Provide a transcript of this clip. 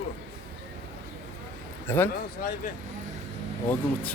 Efendim? Sahibi. Oldu mu?